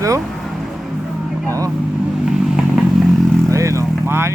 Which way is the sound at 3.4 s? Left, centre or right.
Right.